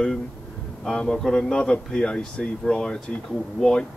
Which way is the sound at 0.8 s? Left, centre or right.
Left.